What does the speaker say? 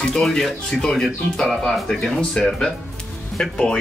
Si toglie tutta la parte che non serve e poi.